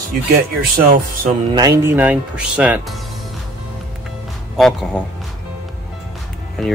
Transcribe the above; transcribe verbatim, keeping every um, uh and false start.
You get yourself some ninety-nine percent alcohol. And you're